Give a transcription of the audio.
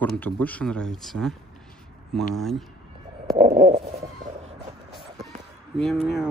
Корм-то больше нравится, а? Мань. Мяу-мяу.